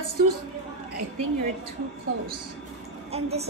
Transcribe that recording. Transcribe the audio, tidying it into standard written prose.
It's too. I think you're too close. And this.